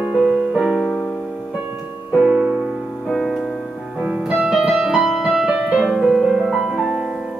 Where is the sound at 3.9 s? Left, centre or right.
Centre.